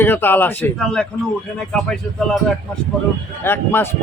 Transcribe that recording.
তাল আসে? তাল এখনো উঠে নাই, কাপাইশের তাল আরো এক মাস পরে উঠবে। এক মাস।